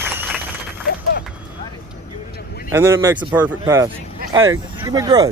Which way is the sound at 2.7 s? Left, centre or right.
Centre.